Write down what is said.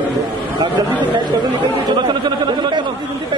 आप जल्दी से पैक करो, निकल। चलो चलो चलो चलो चलो चलो।